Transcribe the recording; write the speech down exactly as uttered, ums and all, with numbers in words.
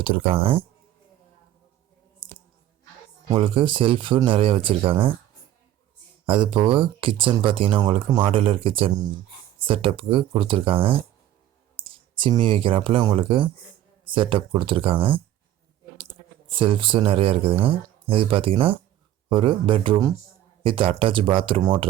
கொடுத்துருக்காங்க. உங்களுக்கு செல்ஃபு நிறைய வச்சுருக்காங்க. அது போக கிச்சன் பார்த்தீங்கன்னா உங்களுக்கு மாடுலர் கிச்சன் செட்டப்புக்கு கொடுத்துருக்காங்க. சிம்மி வைக்கிறாப்புல உங்களுக்கு செட்டப் கொடுத்துருக்காங்க. செல்ஃப்ஸும் நிறையா இருக்குதுங்க. இது பார்த்தீங்கன்னா ஒரு bedroom with attach பாத்ரூமோடு.